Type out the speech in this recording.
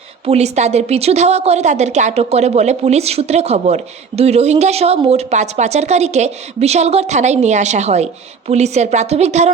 Police তাদের পিছু ধাওয়া করে তাদেরকে আটক করে বলে পুলিশ সূত্রে খবর। দুই রোহিঙ্গা সহ মোট 5 পাচারকারীকে বিশালগড় থানায় নিয়ে আসা হয়। পুলিশের প্রাথমিক ধারণা।